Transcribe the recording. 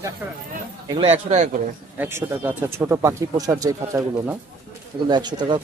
এগুলো 100 টাকা করে। 100 টাকা। আচ্ছা, ছোট পাখি পোষার যে খাঁচাগুলো না, এগুলো 100 টাকা।